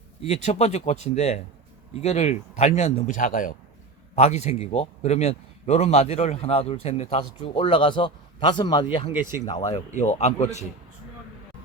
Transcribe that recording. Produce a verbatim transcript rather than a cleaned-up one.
이게 첫 번째 꽃인데 이거를 달면 너무 작아요. 박이 생기고 그러면 요런 마디를 하나 둘 셋 넷 다섯 쭉 올라가서 다섯 마디에 한 개씩 나와요. 이 암꽃이.